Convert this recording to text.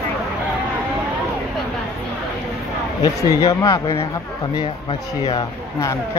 FC เยอะมากเลยนะครับ ตอนนี้มาเชียร์งานแค่